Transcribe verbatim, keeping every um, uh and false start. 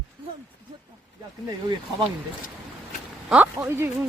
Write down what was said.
야, 근데 여기 가방인데? 어? 어, 이제.